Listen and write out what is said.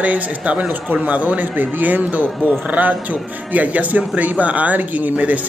Estaba en los colmadones bebiendo, borracho, y allá siempre iba alguien y me decía: